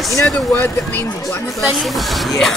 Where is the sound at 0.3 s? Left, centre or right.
Left.